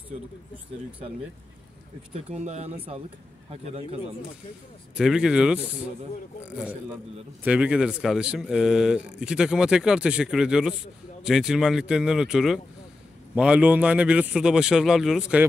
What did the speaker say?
İstiyorduk üstleri yükselmeyi. İki takımın da ayağına sağlık. Hak eden kazandı. Tebrik ediyoruz. Takımına da başarılar dilerim. Tebrik ederiz kardeşim. İki takıma tekrar teşekkür ediyoruz. Centilmenliklerinden ötürü. Mahalle Online'a bir turda başarılar diliyoruz. Kaya.